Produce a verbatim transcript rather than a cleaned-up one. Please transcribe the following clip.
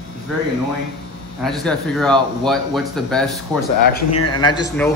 It's very annoying. And I just gotta figure out what, what's the best course of action here. And I just know